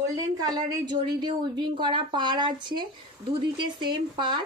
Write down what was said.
Golden কালারের জরি দিয়ে উইভিং করা পাড় আছে, দুদিকে সেম পাড়।